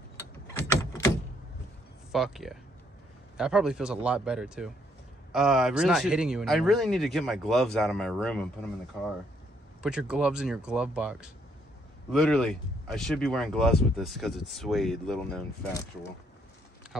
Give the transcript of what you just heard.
Fuck yeah. That probably feels a lot better too. It's not hitting you anymore. I really need to get my gloves out of my room and put them in the car. Put your gloves in your glove box. Literally, I should be wearing gloves with this because it's suede, little known factual. How